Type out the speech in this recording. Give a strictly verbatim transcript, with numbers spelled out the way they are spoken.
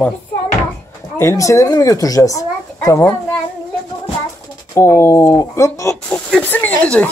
Elbiselerini mi götüreceğiz? Evet. Tamam. Oo, hop, hop, hop, hepsi mi gidecek?